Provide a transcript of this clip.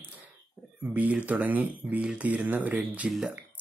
ബിയിൽ തുടങ്ങി ബിയിൽ തീരുന്ന ഒരു എഡ്ജില്ല.